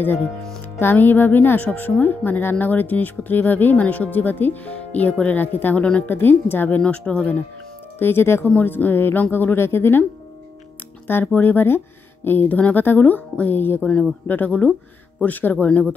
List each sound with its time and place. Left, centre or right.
0.7 s speech: left
6.8 s speech: centre
8.0 s speech: left
11.1 s speech: left